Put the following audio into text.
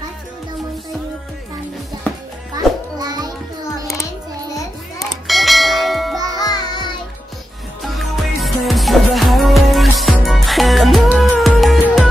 Kasih udah nonton YouTube kami. Jangan lupa like, comment, share, subscribe. Bye. Through the wastelands, through the highways, and on.